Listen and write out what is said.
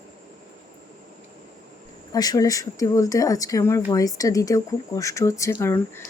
আসলে সত্যি বলতে আজকে আমার ভয়েসটা দিতেও খুব কষ্ট হচ্ছে, কারণ